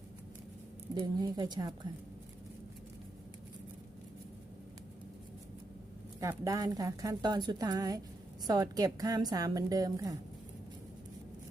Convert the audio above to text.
ดึงให้กระชับค่ะ กลับด้านค่ะขั้นตอนสุดท้ายสอดเก็บข้าม3เหมือนเดิมค่ะ